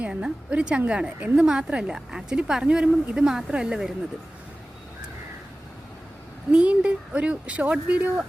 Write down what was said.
എന്ന ഒരു ചങ്കാണ് എന്ന് മാത്രമല്ല, ആക്ച്വലി പറഞ്ഞു വരുമ്പം ഇത് മാത്രമല്ല വരുന്നത്. നീണ്ട് ഒരു ഷോർട്ട് വീഡിയോ.